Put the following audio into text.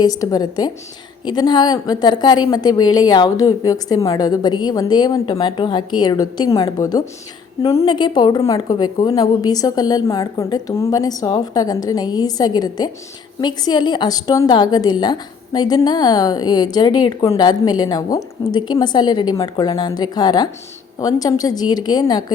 Taste ಬರುತ್ತೆ. ಇದನ್ನು ತರಕಾರಿ ಮತ್ತು ಬೇಳೆ ಯಾವುದೂ ಉಪಯೋಗಿಸದೆ ಮಾಡೋದು. ಬರೀ ಒಂದೇ ಒಂದು ಟೊಮ್ಯಾಟೊ ಹಾಕಿ ಎರಡು ಹೊತ್ತಿಗೆ ಮಾಡ್ಬೋದು. ನುಣ್ಣಗೆ ಪೌಡ್ರ್ ಮಾಡ್ಕೋಬೇಕು. ನಾವು ಬೀಸೋ ಕಲ್ಲಲ್ಲಿ ಮಾಡಿಕೊಂಡ್ರೆ ತುಂಬಾ ಸಾಫ್ಟಾಗಿ, ಅಂದರೆ ನೈಸಾಗಿರುತ್ತೆ. ಮಿಕ್ಸಿಯಲ್ಲಿ ಅಷ್ಟೊಂದು ಆಗೋದಿಲ್ಲ. ಇದನ್ನು ಜರಡಿ ಇಟ್ಕೊಂಡಾದಮೇಲೆ ನಾವು ಇದಕ್ಕೆ ಮಸಾಲೆ ರೆಡಿ ಮಾಡ್ಕೊಳ್ಳೋಣ. ಅಂದರೆ ಖಾರ 1 ಚಮಚ ಜೀರಿಗೆ, 4.